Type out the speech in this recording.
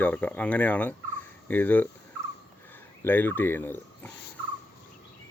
ചേർക്കുക. അങ്ങനെയാണ് ഇത് ഡൈല്യൂട്ട് ചെയ്യുന്നത്.